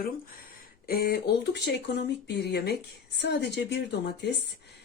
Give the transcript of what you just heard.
Oldukça ekonomik bir yemek. Sadece bir domates.